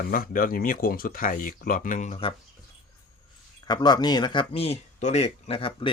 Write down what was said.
เนาะเดี๋ยวจะมีโค้งสุดท้ายอีกรอบหนึงนะครับ ครับรอบนี้นะครับมีตัวเลขนะครับเล